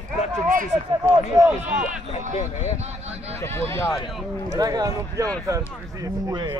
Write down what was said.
Braccio disteso completamente, via. Dai, bene, eh? Tutta fuori aria. Uno, Raga, non pigliamo il terzo così. Due.